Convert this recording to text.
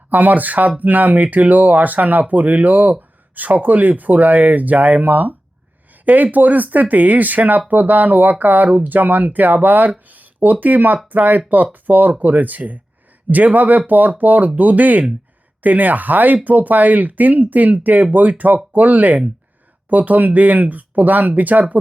আমার সাধনা মিটিল, আশা না পুরিল, সকলই ফুরায়ে যায় মা। এই পরিস্থিতি সেনাপ্রধান ওয়াকার উজ্জামানকে আবার অতিমাত্রায় তৎপর করেছে। যেভাবে পরপর দুদিন তিনি হাই প্রোফাইল তিনটে বৈঠক করলেন, প্রথম দিন প্রধান বিচারপতি।